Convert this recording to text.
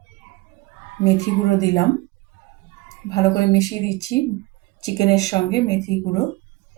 মেথি গুঁড়ো দিলাম, ভালো করে মিশিয়ে দিচ্ছি চিকেনের সঙ্গে মেথি গুঁড়ো।